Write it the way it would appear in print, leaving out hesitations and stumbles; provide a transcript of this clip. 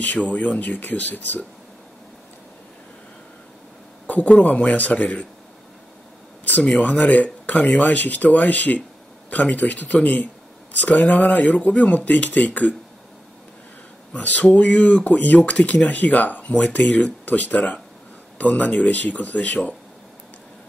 章49節。心が燃やされる。罪を離れ、神を愛し、人を愛し、神と人とに仕えながら喜びを持って生きていく。そういう意欲的な火が燃えているとしたら、どんなに嬉しいことでしょう。